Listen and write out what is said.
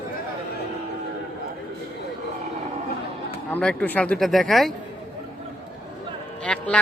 আমরা একটু সার দুইটা দেখাই। 1 লাখ।